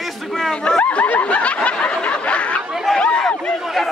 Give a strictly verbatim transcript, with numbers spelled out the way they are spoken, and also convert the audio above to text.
Instagram, bro.